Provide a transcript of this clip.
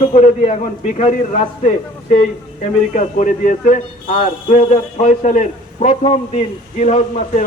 করে দিয়ে এখন ভিখারির রাষ্ট্রে সেই আমেরিকা করে দিয়েছে। আর 2006 সালের প্রথম দিন জিলহজ মাসের।